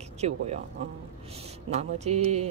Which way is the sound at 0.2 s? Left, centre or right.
Centre.